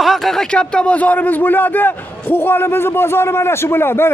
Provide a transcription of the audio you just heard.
Haqiqiy katta bozorimiz bo'ladi. Qo'qonimizni bozori mana shu bo'ladi. Mana.